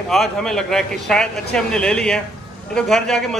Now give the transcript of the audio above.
आज हमें लग रहा है कि शायद अच्छे हमने ले लिए हैं, ये तो घर जाके।